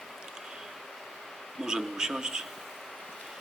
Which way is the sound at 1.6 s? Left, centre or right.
Centre.